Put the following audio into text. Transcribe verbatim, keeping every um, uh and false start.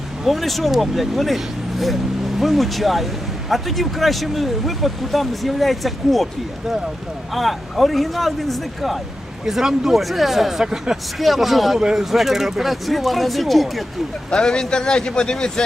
Бо вони що роблять? Вони е, вилучають, а тоді в кращому випадку там з'являється копія. А оригінал він зникає. Із рандолі. Це схема вже відпрацьована не тільки тут. Та ви в інтернеті подивіться.